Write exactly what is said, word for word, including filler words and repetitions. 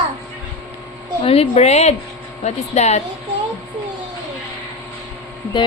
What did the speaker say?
Only bread. What is that?